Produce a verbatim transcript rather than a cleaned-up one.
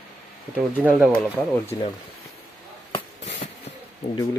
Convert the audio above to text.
এটা original developer, original.